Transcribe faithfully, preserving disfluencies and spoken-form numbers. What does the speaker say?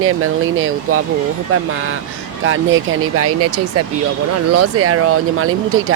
နဲ့မန္တလေးနဲ့ကိုသွားဖို့ဟိုဘက်မှာကနေခံနေပါရင်းနဲ့ချိတ်ဆက်ပြီးတော့ပေါ့နော်လောလောဆယ်ကတော့ညီမလေးမှုထိတ်ထား။